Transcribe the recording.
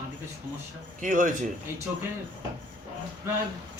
দিকে সমস্যা। কি হয়েছে? এই চোখে প্রায়।